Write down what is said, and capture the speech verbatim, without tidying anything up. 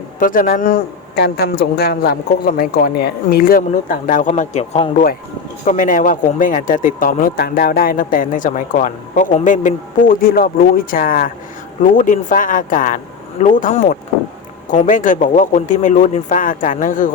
เพราะฉะนั้นการทำสงครามสามก๊กสมัยก่อนเนี่ยมีเรื่องมนุษย์ต่างดาวเข้ามาเกี่ยวข้องด้วย ก็ไม่แน่ว่าขงเบ้งอาจจะติดต่อมนุษย์ต่างดาวได้ตั้งแต่ในสมัยก่อน เพราะขงเบ้งเป็นผู้ที่รอบรู้วิชา รู้ดินฟ้าอากาศ รู้ทั้งหมด ขงเบ้งเคยบอกว่าคนที่ไม่รู้ดินฟ้าอากาศนั่นคือ